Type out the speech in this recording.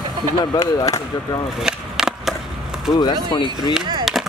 He's my brother, I can joke around with him. Ooh, that's 23.